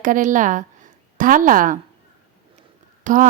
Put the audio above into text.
লা থালা। থ।